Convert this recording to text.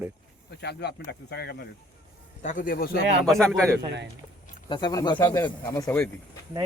4 दिवस आतमध्ये टाकतो, सगळ्या करणार आहेत. टाकू दे, बसू आपण. बसा, आम्ही काय कसा पण बसा, आम्हाला सवय ती.